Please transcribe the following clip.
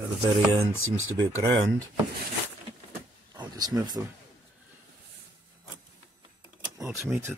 At the very end seems to be a ground. I'll just move the multimeter.